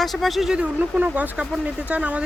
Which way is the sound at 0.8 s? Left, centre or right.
Right.